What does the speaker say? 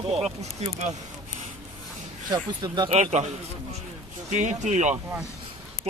Пропустил, да. Сейчас пусть отдохнет. Это. Тяните ее.